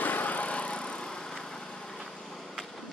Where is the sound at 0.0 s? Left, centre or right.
Left; by 2.0 s centre.